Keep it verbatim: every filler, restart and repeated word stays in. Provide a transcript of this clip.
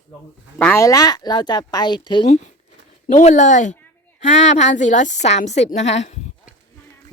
ไปละ เราจะไปถึง นู่นเลย ห้าพันสี่ร้อยสามสิบ นะคะ